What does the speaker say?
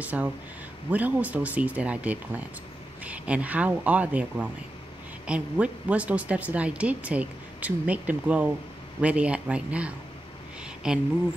Yourself, what are those seeds that I did plant? And how are they growing? And what was those steps that I did take to make them grow where they at right now? And move.